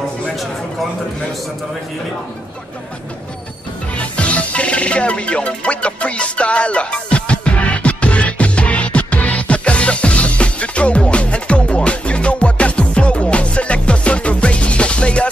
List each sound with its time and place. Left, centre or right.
3.9 s music: left